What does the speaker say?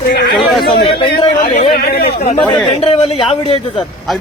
Chaluvarayaswamy. Pen drive ಅಲ್ಲಿ, ನಿಮ್ಮ pen drive ಅಲ್ಲಿ ಯಾವ ವಿಡಿಯೋ ಇತ್ತು ಸರ್?